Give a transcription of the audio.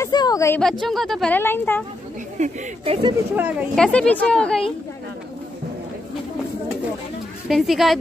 कैसे हो गई? बच्चों का तो पहले लाइन था, कैसे पीछे आ गई? कैसे पीछे हो गई? प्रिंसिका।